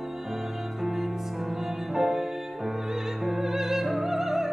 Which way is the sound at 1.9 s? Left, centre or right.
Centre.